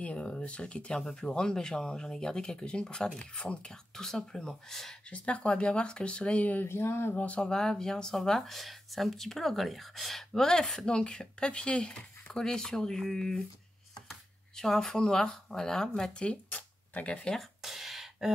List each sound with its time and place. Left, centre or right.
0.0 s speech: left
5.1 s speech: centre
6.7 s a sound: left
7.2 s speech: left
7.4 s speech: centre
14.6 s speech: centre
17.4 s a sound: centre